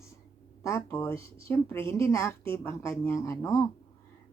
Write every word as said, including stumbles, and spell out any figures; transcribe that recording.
Tapos, syempre, hindi na active ang kanyang ano,